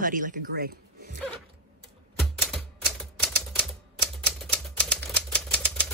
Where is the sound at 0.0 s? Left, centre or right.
Right.